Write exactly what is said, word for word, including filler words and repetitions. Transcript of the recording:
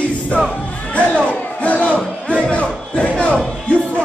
Hello, hello, they know, they know. You from.